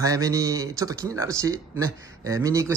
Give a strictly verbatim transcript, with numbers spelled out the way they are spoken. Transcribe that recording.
早めにちょっと気になるし、ね、えー、見に行く。